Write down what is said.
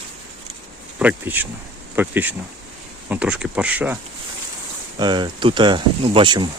Практично, практично. Вон трошки парша. Тут, ну, бачимо.